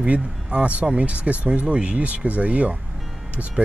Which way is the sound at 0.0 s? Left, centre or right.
Right.